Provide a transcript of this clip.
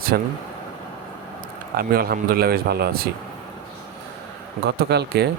আছেন? আমি আলহামদুলিল্লাহ বেশ ভালো আছি। গতকালকে